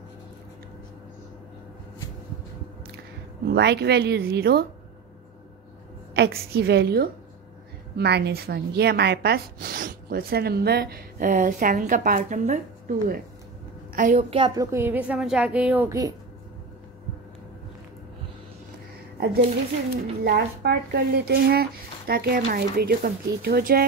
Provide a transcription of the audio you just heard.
y की value 0, x की value -1। ये हमारे पास क्वेश्चन नंबर 7 का पार्ट नंबर 2 है। I hope कि आप लोग को ये भी समझ आ गई होगी। अब जल्दी से लास्ट पार्ट कर लेते हैं ताकि हमारी वीडियो कंप्लीट हो जाए।